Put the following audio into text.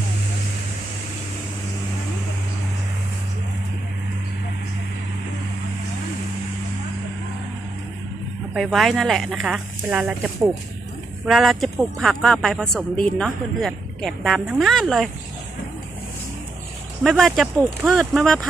เอาไปไว้นั่นแหละนะคะเวลาเราจะปลูกผักก็ไปผสมดินเนาะเพื่อนๆแกบดำทั้งนั้นเลย ไม่ว่าจะปลูกพืชไม่ว่า